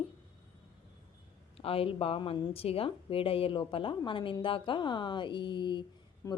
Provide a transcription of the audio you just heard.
oil బాగా మంచిగా వేడయ్యే లోపల మనం ఇందాక ఈ